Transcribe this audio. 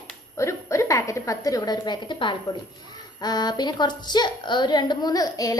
ഒരു പാക്കറ്റ് 10 രൂപയുടെ ഒരു പാക്കറ്റ് പാൽപ്പൊടി, പിന്നെ കുറച്ച് ഒരു 2-3 ഏലക്ക.